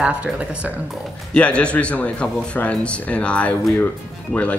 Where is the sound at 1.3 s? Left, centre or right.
Centre.